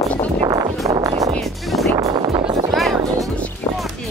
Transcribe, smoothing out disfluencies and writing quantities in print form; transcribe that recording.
Что превратило?